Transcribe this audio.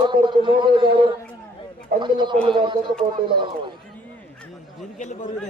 మోదీ గారు, పందిళ్ళపల్లి వారి జత పోటీలో ఉన్నాయి. దీనికెళ్ళి బరువు.